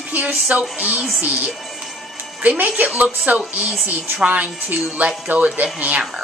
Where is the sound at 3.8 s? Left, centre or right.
Right.